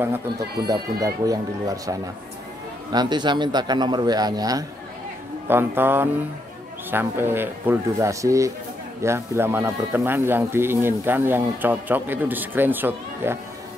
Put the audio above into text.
Banget untuk bunda-bundaku yang di luar sana. Nanti saya mintakan nomor WA-nya. Tonton sampai full durasi ya, bila mana berkenan yang diinginkan, yang cocok itu di screenshot ya.